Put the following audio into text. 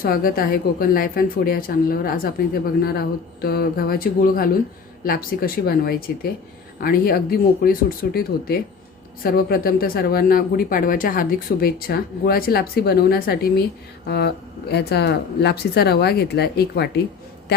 स्वागत आहे Konkan life and food या चॅनलवर. आज आपण इथे बघणार आहोत गव्हाची गूळ घालून लापसी कशी बनवायची ते, आणि ही अगदी मोकळी सुटसुटीत होते. सर्वप्रथम तर सर्वांना गुढीपाडवाच्या हार्दिक शुभेच्छा. गुळाची लापसी बनवण्यासाठी मी याचा लापसीचा रवा घेतला एक वाटी. त्या